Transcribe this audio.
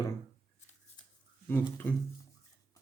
Unuttum.